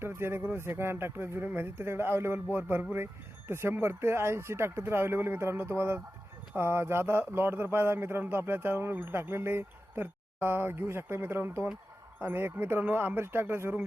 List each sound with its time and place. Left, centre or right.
0.0 s speech: right